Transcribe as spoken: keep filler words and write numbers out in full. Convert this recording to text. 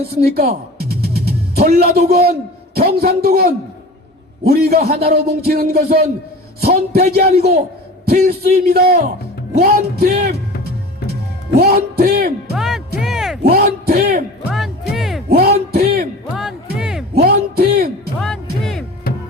않습니까? 전라도건 경상도건 우리가 하나로 뭉치는 것은 선택이 아니고 필수입니다. One team! One team! One team! One team! One team! One team! One team! One team! One team!